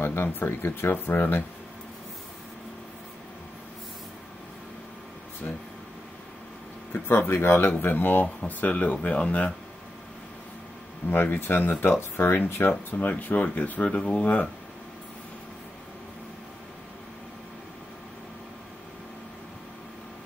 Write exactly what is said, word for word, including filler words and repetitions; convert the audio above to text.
I've done a pretty good job, really. Let's see. Could probably go a little bit more. I see a little bit on there. Maybe turn the dots per inch up to make sure it gets rid of all that.